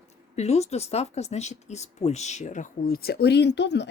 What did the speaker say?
Плюс доставка, значить, із Польщі рахується. Орієнтовно.